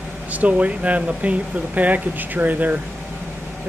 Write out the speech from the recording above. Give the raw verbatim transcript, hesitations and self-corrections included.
Still waiting on the paint for the package tray there.